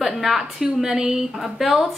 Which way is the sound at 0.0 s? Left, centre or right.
Centre.